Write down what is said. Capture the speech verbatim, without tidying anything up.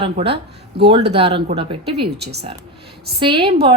కూడా, గోల్డ్ దారం కూడా పెట్టి వీవ్ చేశారు. సేమ్.